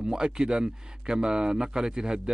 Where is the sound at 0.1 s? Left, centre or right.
Right.